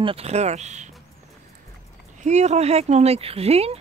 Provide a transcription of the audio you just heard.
Het gras. Hier heb ik nog niks gezien.